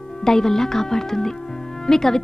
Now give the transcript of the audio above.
దైవంలా కాపాడుతుంది. మీ కవిత.